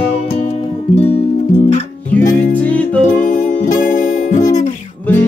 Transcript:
如知道。未。